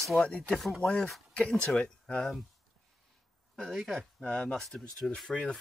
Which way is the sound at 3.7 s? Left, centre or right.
Centre.